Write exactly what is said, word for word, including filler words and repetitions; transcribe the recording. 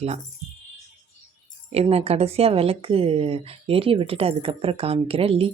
இது நான் கடைசியாக விளக்கு எரிய விட்டுட்டு அதுக்கப்புறம் காமிக்கிறேன். லீக்.